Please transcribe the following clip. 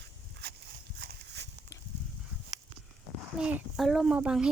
แม่เอาร่มมาบังให้